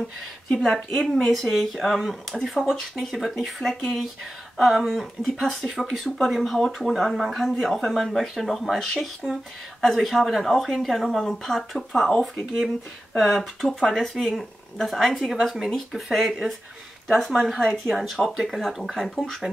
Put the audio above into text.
Sie bleibt ebenmäßig, sie verrutscht nicht, sie wird nicht fleckig, die passt sich wirklich super dem Hautton an. Man kann sie auch, wenn man möchte, nochmal schichten. Also ich habe dann auch hinterher nochmal so ein paar Tupfer aufgegeben. Tupfer deswegen, das Einzige, was mir nicht gefällt, ist, dass man halt hier einen Schraubdeckel hat und keinen Pumpspender.